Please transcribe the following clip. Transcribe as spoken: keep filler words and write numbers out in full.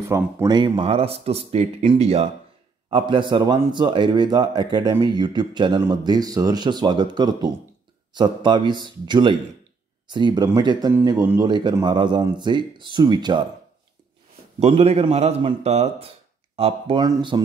From Pune, Maharashtra state, India. आपल्या सर्वांचं Ayurveda academy YouTube चॅनलमध्ये सहर्ष स्वागत करतो. सत्तावीस जुलै, श्री ब्रह्मचैतन्य गोंदवलेकर महाराजांचे सुविचार. गोंदवलेकर महाराज म्हणतात, आपण.